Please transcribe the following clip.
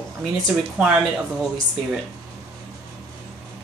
I mean, it's a requirement of the Holy Spirit.